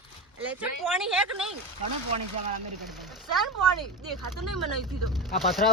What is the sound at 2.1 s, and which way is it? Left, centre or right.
Speech, centre.